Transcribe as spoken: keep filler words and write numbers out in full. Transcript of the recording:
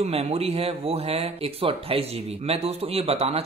Memory है वो है एक सौ अट्ठाईस जी बी। मैं दोस्तों ये बताना।